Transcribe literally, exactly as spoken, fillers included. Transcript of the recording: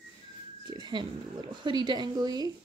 Give him a little hoodie dangly.